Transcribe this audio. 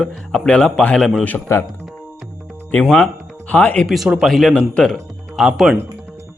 आपल्याला पाहायला मिळू शकतात. तेव्हा हा एपिसोड पाहिल्यानंतर आपण.